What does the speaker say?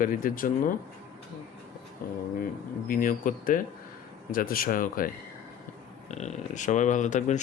জন্য বিনিয়োগ করতে যাতে সহায়ক হয়। সবাই ভালো থাকবেন।